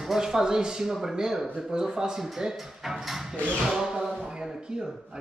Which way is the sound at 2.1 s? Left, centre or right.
Centre.